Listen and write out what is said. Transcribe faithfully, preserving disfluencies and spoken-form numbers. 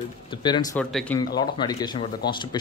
The parents were taking a lot of medication for the constipation.